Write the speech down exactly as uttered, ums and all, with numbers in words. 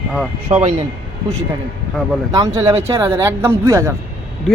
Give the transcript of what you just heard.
হ্যাঁ। সবাই নেন, খুশি থাকেন। হ্যাঁ, বলেন। দাম চাইলে ভাই চার হাজার, একদম দুই হাজার। দুই।